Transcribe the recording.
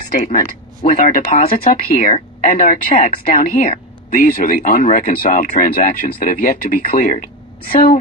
Statement, with our deposits up here and our checks down here. These are the unreconciled transactions that have yet to be cleared. So